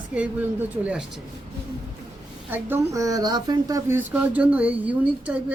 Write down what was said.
আজকে এই পর্যন্ত চলে আসছে। একদম rough and tough use করার জন্য এই ইউনিক টাইপের।